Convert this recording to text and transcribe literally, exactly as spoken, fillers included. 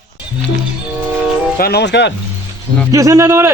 Sir নমস্কার। কি হয়েছে না তোমার?